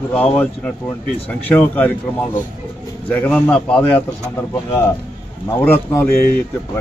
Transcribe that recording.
రావాల్సినటువంటి సంక్షేమ కార్యక్రమాల్లో జగనన్న పాదయాత్ర సందర్భంగా నవరత్నాలు ఏవైతే